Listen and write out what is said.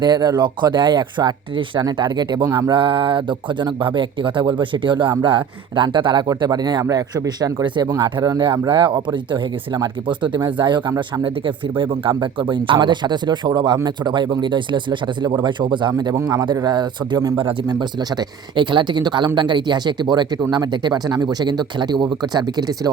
লক্ষ্য দেয় 138 রানের টার্গেট এবং আমরা দুঃখজনকভাবে একটি কথা বলবো, সেটি হলো আমরা রানটা তাড়া করতে পারি নাই। আমরা 120 রান করেছি এবং 18 রানে আমরা অপরাজিত হয়ে গেছিলাম আর কি। প্রস্তুতি ম্যাচ যাই হোক, আমরা সামনের দিকে ফিরবো এবং কাম ব্যাক করবো। আমাদের সাথে ছিল সৌরভ আহমেদ ছোট ভাই এবং হৃদয় ছিল, সাথে ছিল বড় ভাই সৌবজ আহমেদ এবং আমাদের শ্রদ্ধেয় মেম্বার রাজীব মেম্বার ছিল সাথে। এই খেলাটি কিন্তু কালমডাঙ্গার ইতিহাসে একটি বড় একটি টুর্নামেন্ট দেখতে পাচ্ছেন। আমি বসে কিন্তু খেলাটি উপভোগ করছি। আর বিকেলটি ছিল।